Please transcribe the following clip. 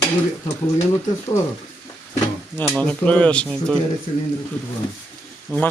Та половину Т-40. Ні, ну не привішений. То 4 циліндри, то 2.